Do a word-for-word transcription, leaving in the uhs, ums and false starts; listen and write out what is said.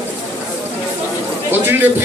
Continue de prier.